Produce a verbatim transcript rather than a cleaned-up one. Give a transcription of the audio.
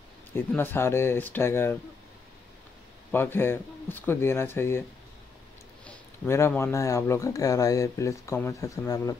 इतना सारे स्ट्राइकर पक है, उसको देना चाहिए, मेरा मानना है। आप लोग का क्या राय है, please comment section में आप लोग।